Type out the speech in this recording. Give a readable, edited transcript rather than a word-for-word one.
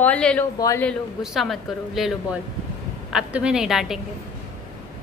Ball ले लो, ball ले लो, गुस्सा मत करो, ले लो बॉल, अब तुम्हें नहीं डांटेंगे।